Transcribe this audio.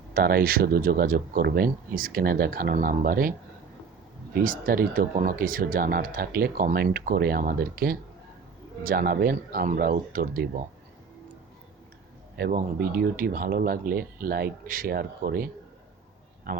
তারাই শুধু যোগাযোগ করবেন স্ক্রিনে দেখানো নাম্বারে। বিস্তারিত কোনো কিছু জানার থাকলে কমেন্ট করে আমাদেরকে জানাবেন, আমরা উত্তর দিব। এবং ভিডিওটি ভালো লাগলে লাইক, শেয়ার করে।